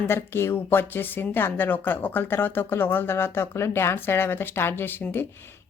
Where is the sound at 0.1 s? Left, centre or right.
Left.